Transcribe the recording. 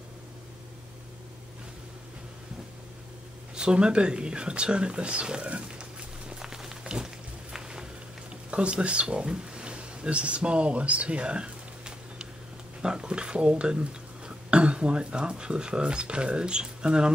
So maybe if I turn it this way, because this one is the smallest here, that could fold in like that for the first page, and then I'm